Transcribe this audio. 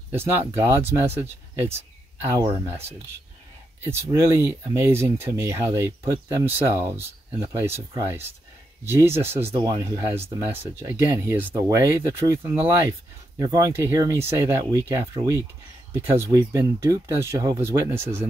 It's not God's message, it's our message. It's really amazing to me how they put themselves in the place of Christ. Jesus is the one who has the message. Again, he is the way, the truth, and the life. You're going to hear me say that week after week because we've been duped as Jehovah's Witnesses.